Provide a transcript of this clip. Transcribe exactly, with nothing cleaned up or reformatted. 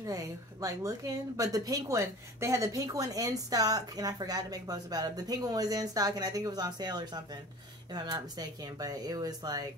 Like looking, but the pink one, they had the pink one in stock, and I forgot to make a post about it. The pink one was in stock, and I think it was on sale or something, if I'm not mistaken. But it was like